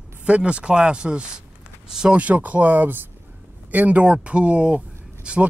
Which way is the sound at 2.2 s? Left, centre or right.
Right.